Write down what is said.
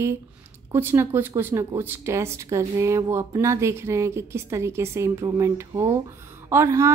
कुछ न कुछ टेस्ट कर रहे हैं, वो अपना देख रहे हैं कि किस तरीके से इम्प्रूवमेंट हो। और हाँ।